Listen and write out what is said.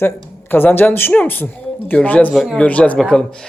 Sen kazanacağını düşünüyor musun? Göreceğiz Düşünüyorum bakalım.